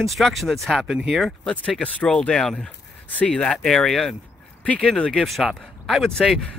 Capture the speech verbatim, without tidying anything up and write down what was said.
Construction that's happened here. Let's take a stroll down and see that area and peek into the gift shop. I would say